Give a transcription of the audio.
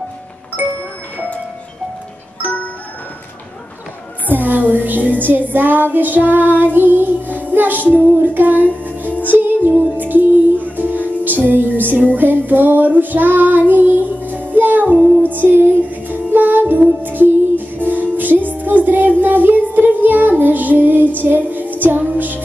Całe życie zawieszani na sznurkach cieniutkich, czyimś ruchem poruszani dla uciech malutkich. Wszystko z drewna, więc drewniane życie wciąż.